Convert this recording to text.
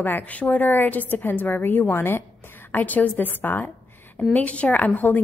Back shorter, it just depends wherever you want it. I chose this spot and make sure I'm holding